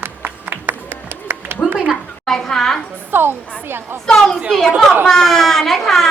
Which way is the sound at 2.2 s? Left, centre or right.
Centre.